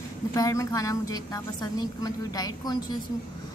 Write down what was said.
दोपहर में खाना मुझे इतना पसंद नहीं क्योंकि मैं थोड़ी डाइट कॉन्शियस हूँ।